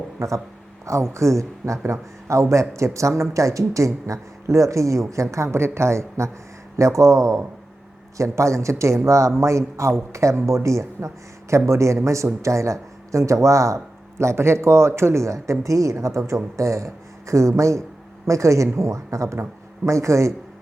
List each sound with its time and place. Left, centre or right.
0.2 s a man's voice: right